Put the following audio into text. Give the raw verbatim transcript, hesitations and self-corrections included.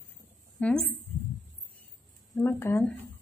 Hmm? Makan?